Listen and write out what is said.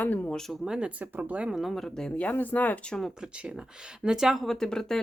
Не можу. В мене це проблема номер один. Я не знаю, в чому причина. Натягувати бретель.